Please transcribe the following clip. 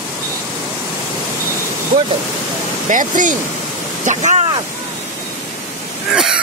Good, बेहतरीन, झकास।